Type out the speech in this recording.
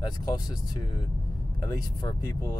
That's closest to, at least for people.